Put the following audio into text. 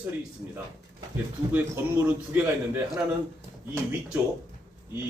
있습니다. 두 개의 건물은 두 개가 있는데 하나는 이 위쪽 이